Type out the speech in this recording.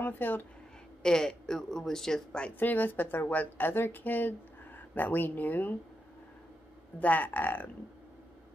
Field, it was just like three of us, but there was other kids that we knew that.